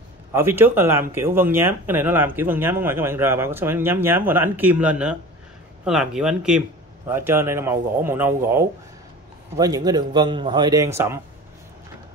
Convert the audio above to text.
Ở phía trước là làm kiểu vân nhám, cái này nó làm kiểu vân nhám ở ngoài, các bạn rờ vào các bạn nhám nhám và nó ánh kim lên nữa, nó làm kiểu ánh kim. Và ở trên đây là màu gỗ, màu nâu gỗ với những cái đường vân mà hơi đen sậm.